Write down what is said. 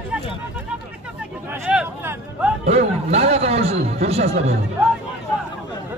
Nariyoqqa urishasizlar bo'ldi.